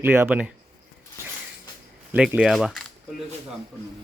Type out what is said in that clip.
เหลือปะเนี่ย เหล็กเหลือปะ ก็เหลือแค่สามต้นนะ